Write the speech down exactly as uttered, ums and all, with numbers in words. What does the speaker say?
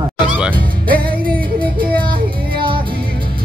This way. E ʻiniʻini ke ahiahi.